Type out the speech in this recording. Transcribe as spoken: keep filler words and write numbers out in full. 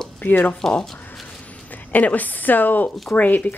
Beautiful. And it was so great because